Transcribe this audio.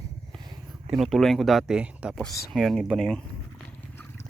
Tinutuluyan ko dati, tapos ngayon iba na yung.